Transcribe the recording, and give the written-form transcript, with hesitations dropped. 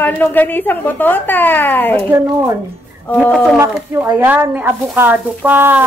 Longganisang bototay. Ba't ganun? Di pa sumakit yung, ayan, may avocado pa.